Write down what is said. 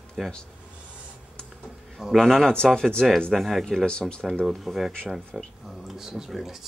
Yes. Bland annat Safet Zez, den här killen som ställde ut på vägskäl för. Ja, just det.